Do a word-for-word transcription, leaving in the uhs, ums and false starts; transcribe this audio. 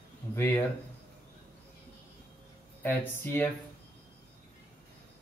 Where H C F.